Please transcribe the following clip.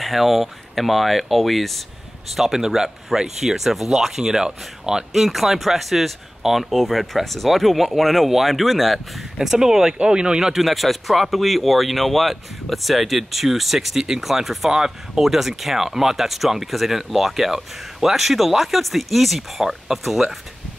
Hell am I always stopping the rep right here instead of locking it out on incline presses, on overhead presses? A lot of people want to know why I'm doing that. And some people are like, oh, you know, you're not doing the exercise properly, or you know what, let's say I did 260 incline for 5. Oh, it doesn't count. I'm not that strong because I didn't lock out. Well, actually, the lockout's the easy part of the lift.